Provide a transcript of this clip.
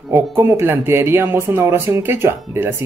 O cómo plantearíamos una oración quechua de la